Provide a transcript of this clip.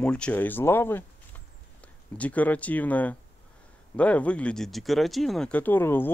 Мульча из лавы, декоративная, да, выглядит декоративно, которую